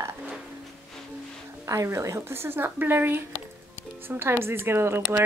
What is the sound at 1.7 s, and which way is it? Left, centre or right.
A woman's voice, right.